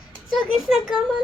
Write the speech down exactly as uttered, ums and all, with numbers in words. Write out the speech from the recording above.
So guys, nagkamali.